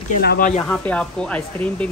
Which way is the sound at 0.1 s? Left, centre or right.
Left.